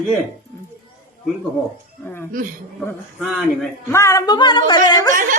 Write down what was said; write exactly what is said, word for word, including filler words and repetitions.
นี่ ศูนย์กับหก อืม ห้านี่ไหม มาแล้วบ่มานำกันเลย